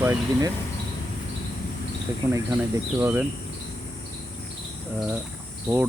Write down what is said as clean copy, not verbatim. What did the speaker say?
কয়েকদিনের। দেখুন, এখানে দেখতে পাবেন বোর্ড।